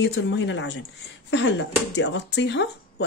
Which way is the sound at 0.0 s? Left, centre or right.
Left.